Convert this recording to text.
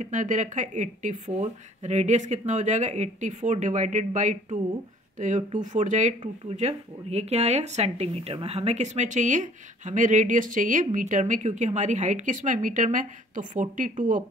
कितना दे रखा है 84, रेडियस कितना हो जाएगा 84 डिवाइडेड बाई 2, तो ये 2 4 जाए 2 2 जाए 4। ये क्या आया सेंटीमीटर में। हमें किस में चाहिए, हमें रेडियस चाहिए मीटर में, क्योंकि हमारी हाइट किस में, मीटर में। तो 42।